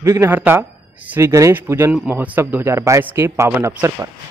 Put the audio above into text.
विघ्नहर्ता श्री गणेश पूजन महोत्सव 2022 के पावन अवसर पर।